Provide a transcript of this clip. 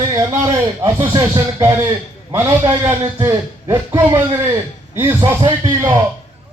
NRI association కానీ మనోధైర్యాన్ని ఇచ్చి ఎక్కువ మందిని ఈ సొసైటీలో.